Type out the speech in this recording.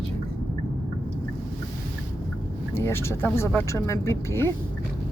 Jeszcze tam zobaczymy BP.